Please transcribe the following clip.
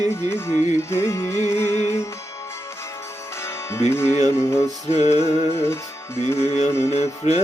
Gibi değil. Bir yanı hasret, bir yanı nefret.